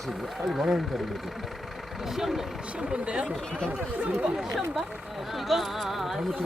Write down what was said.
빨리 원하는 대로 얘기해. 시험 본데요? 시험 봐? 이거? 잘못.